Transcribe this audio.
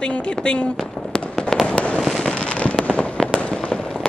Kiting.